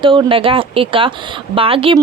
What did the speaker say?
ఉండగా ఇక బాగి.